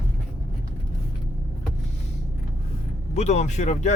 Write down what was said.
Буду вам щиро вдячний.